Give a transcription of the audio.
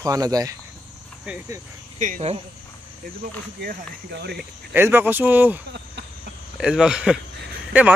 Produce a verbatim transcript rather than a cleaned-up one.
খোৱা নাযায়। এজোপা কচু কিহে খায় গাহৰি? এজোপা কচু, এজোপা এই।